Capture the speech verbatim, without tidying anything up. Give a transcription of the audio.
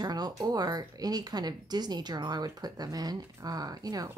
Journal or any kind of Disney journal I would put them in, uh, you know,